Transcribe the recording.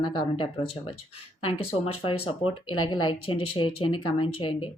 కావాలంటే అప్రోచ్ అవ్వచ్చు. Thank you so much for your support. ఇలాగే లైక్ చేయండి, షేర్ చేయండి, కమెంట్ చేయండి.